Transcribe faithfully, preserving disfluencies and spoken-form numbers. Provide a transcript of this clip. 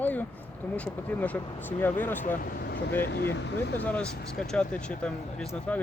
Тому що потрібно, щоб сім'я виросла, щоб і липи зараз скачати, чи там різнотрав'я.